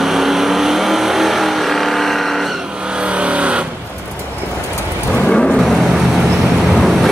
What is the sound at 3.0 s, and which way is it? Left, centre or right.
Vehicle, right.